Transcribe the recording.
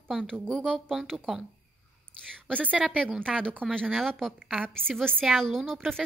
.google.com. Você será perguntado com uma janela pop-up se você é aluno ou professor.